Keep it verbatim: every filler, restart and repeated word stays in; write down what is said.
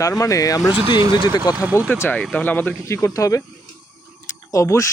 তার মানে আমরা যদি ইংরেজিতে কথা বলতে চাই, তাহলে আমাদেরকে কি করতে হবে? অবশ্যই।